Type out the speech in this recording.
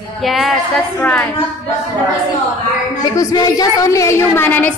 Yes, that's right. Because we are just only a human and it's